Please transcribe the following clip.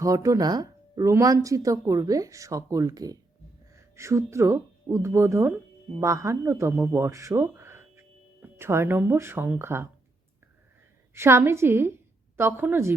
ঘটনা রোমাঞ্চিত করবে সকলকে। সূত্র উদ্বোধন 52তম বর্ষ, 6 নম্বর সংখ্যা। স্বামীজি তখনও।